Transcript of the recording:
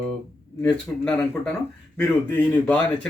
నేర్చుకుంటున్నారు అనుకుంటాను. మీరు దీన్ని బాగా నచ్చిన.